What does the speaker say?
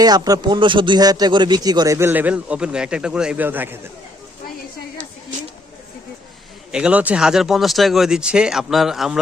আপনার 1500 2000 টাকা করে বিক্রি করে। এভেলেবেল ওপেন করে একটা একটা করে এভেলেবেল দেখে দেন। এগুলো হচ্ছে 1050 টাকা করে দিচ্ছে আপনার। আমরা।